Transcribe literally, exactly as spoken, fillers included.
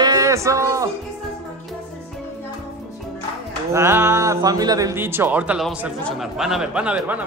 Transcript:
Eso. Decir que estas máquinas en serio ya no funcionan. Ah, familia del dicho. Ahorita la vamos a hacer funcionar. Van a ver, van a ver, van a ver.